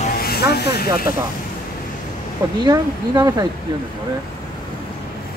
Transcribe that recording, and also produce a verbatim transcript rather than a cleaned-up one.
何という日であったか。これ、新滑駅っていうんですよね。